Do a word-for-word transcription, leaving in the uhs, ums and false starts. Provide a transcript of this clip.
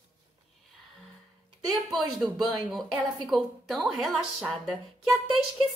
Depois do banho, ela ficou tão relaxada que até esqueceu.